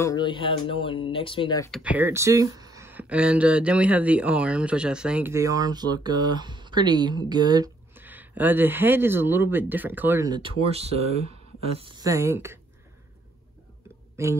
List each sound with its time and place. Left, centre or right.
0.0 s speech: centre
1.7 s speech: centre
14.2 s speech: centre